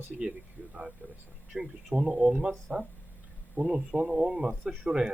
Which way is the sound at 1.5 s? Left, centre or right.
Centre.